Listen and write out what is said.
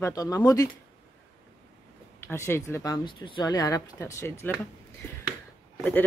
ბატონმა, მოდით. არ შეიძლება ამისთვის ძვალი, არაფრით არ შეიძლება. პეტერე.